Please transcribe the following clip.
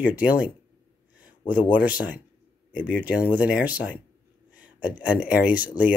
You're dealing with a water sign. Maybe you're dealing with an air sign, an Aries, Leo.